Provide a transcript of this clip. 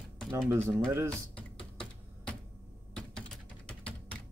Numbers and letters.